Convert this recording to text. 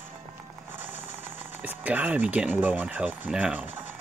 It's gotta be getting low on health now.